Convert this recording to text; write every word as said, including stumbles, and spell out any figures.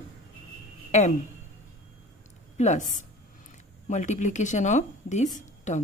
M plus multiplication of this.